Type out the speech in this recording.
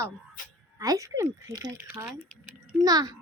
Ice cream খাই খাই খাই না।